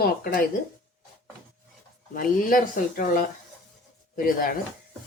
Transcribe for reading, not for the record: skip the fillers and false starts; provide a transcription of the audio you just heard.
നോക്കണം, ഇത് നല്ല റിസൾട്ടുള്ള ഒരിതാണ്.